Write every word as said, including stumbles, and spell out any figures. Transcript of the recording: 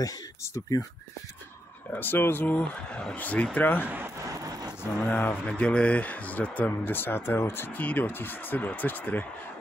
Stupňů. Já se ozvu až zítra, to znamená v neděli s datem desátého třetího dva tisíce dvacet čtyři.